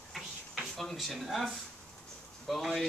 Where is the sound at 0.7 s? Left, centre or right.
Centre.